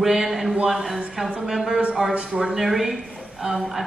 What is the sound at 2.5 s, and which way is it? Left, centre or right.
A woman's voice, centre.